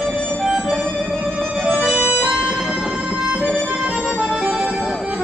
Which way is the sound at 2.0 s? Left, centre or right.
Right.